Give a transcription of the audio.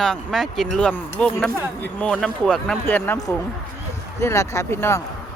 น้องมากินรวมวงน้ำหมู่น้ำพวกน้ำเพื่อนน้ำฝูง นี่แหละค่ะพี่น้อง